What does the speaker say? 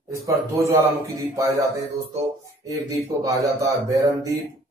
इस पर दो ज्वालामुखी द्वीप पाए जाते हैं दोस्तों। एक द्वीप को कहा जाता है बैरन द्वीप।